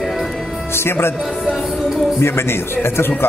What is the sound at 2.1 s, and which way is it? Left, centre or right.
Speech, left.